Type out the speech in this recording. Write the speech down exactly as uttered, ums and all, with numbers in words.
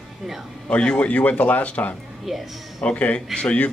No. Oh, you, you went the last time? Yes. Okay, so you've